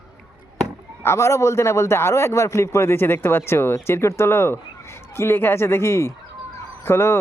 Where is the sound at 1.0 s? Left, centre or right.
Left.